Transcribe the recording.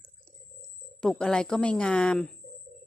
ปลูกอะไรก็ไม่งาม